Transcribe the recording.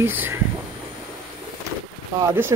This